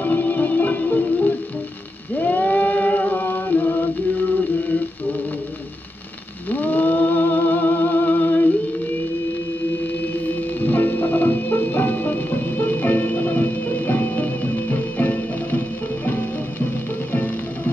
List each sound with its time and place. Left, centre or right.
0.0 s music: left
2.1 s a sound: left
6.5 s music: left
10.2 s music: left